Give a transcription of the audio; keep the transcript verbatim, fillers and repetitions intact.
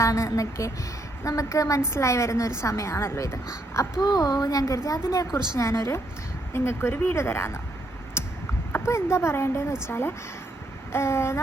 എന്നൊക്കെ നമുക്ക് മനസ്സിലായി വരുന്ന ഒരു സമയമാണല്ലോ ഇത്. അപ്പോൾ ഞാൻ കരുതി അതിനെക്കുറിച്ച് ഞാനൊരു നിങ്ങൾക്കൊരു വീഡിയോ തരാമെന്ന്. അപ്പോൾ എന്താ പറയേണ്ടതെന്ന് വെച്ചാൽ.